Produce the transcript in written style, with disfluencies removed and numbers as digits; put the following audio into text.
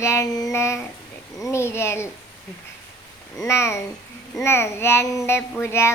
രണ്ട് നിഴൽ, രണ്ട് പുര.